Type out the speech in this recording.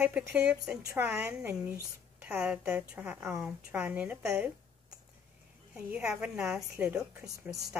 Paper clips and twine, and you tie the twine in a bow, and you have a nice little Christmas.